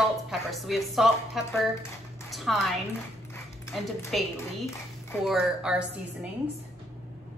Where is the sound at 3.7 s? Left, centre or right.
Centre.